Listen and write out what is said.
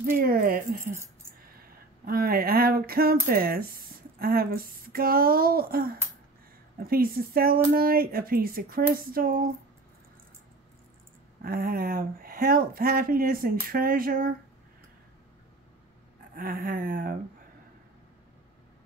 Spirit. Alright, I have a compass. I have a skull, a piece of selenite, a piece of crystal. I have health, happiness, and treasure. I have